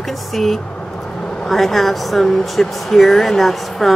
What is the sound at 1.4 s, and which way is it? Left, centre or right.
Speech, centre.